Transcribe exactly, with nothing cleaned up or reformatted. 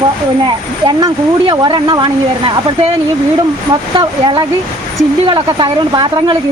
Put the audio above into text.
പിന്നെ എണ്ണം കൂടിയ ഒരെണ്ണമാണ് ഈ വരുന്നത്. അപ്പോഴത്തേന് ഈ വീടും മൊത്തം ഇളകി ചില്ലുകളൊക്കെ തകരുകൊണ്ട് പാത്രങ്ങൾ.